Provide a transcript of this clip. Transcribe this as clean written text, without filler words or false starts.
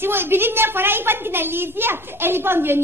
Επειδή μια φορά είπαν την αλήθεια. Λοιπόν, Διονύση.